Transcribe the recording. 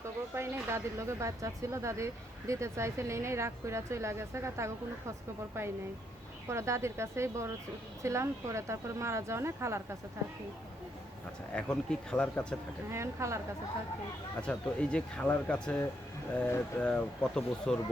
খবর পাই নাই, দাদির লগে বাচ্চা ছিল, দাদি দিতে চাইছে নেই নাই, রাগ কইরা চলে গেছে, তাকে কোনো খোঁজ খবর পাই নাই। পরে দাদির কাছেই বড় ছিলাম, পরে তারপরে মারা যাওয়া না খালার কাছে থাকি। আচ্ছা, এখন কি খালার কাছে থাকেন? হ্যাঁ, এখন খালার কাছে থাকি। আচ্ছা, তো এই যে খালার কাছে কত বছর?